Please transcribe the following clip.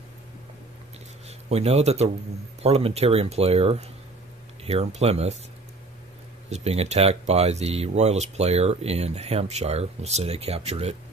We know that the parliamentarian player here in Plymouth is being attacked by the royalist player in Hampshire. We'll say they captured it.